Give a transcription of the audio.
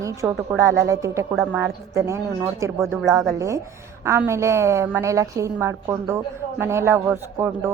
ಚೋಟು ಕೂಡ ಅಲ್ಲಲ್ಲೇ ತೀಟೆ ಕೂಡ ಮಾಡ್ತಿದ್ದಾನೆ, ನೀವು ನೋಡ್ತಿರ್ಬೋದು ವ್ಲಾಗಲ್ಲಿ. ಆಮೇಲೆ ಮನೆಯೆಲ್ಲ ಕ್ಲೀನ್ ಮಾಡಿಕೊಂಡು, ಮನೆಯೆಲ್ಲ ಒರೆಸ್ಕೊಂಡು.